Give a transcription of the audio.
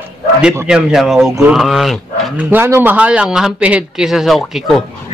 Di pa niya siya maugong. Ngano mahal ang hampihid kaysa sa Okiko?